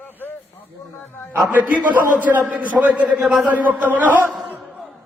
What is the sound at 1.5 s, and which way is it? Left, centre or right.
A man's voice, right.